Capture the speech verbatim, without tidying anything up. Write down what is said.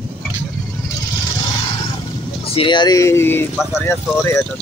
Sini hari pasarnya sore ya.